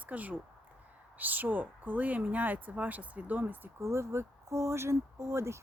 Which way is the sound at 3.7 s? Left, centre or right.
Right.